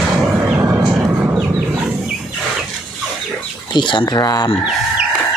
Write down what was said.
พี่สอนราม